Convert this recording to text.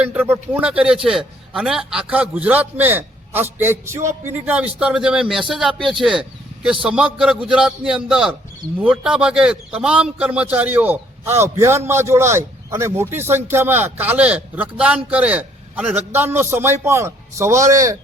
Centre પર પૂર્ણ કરીએ છીએ અને આખા ગુજરાતમાં આ સ્ટેચ્યુ ઓફ યુનિટીના વિસ્તારમાં જે અમે મેસેજ આપીએ છીએ કે સમગ્ર ગુજરાતની અંદર મોટા ભાગે તમામ કર્મચારીઓ આ અભિયાનમાં જોડાય અને મોટી સંખ્યામાં કાલે રક્તદાન કરે અને રક્તદાનનો સમય પણ સવારે.